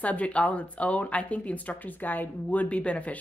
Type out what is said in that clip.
Subject all on its own, I think the instructor's guide would be beneficial.